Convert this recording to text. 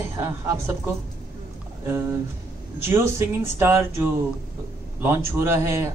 आप सबको। जियो singing star जो लॉन्च हो रहा है।